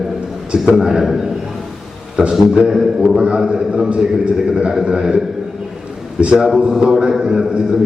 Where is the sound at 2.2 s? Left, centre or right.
Centre.